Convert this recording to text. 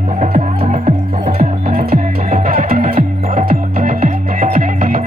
(no speech)